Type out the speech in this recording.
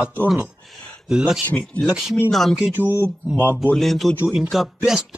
और 9 लक्ष्मी। लक्ष्मी नाम के जो बोले तो जो इनका बेस्ट।